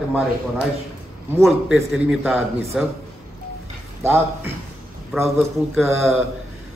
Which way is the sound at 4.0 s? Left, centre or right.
Centre.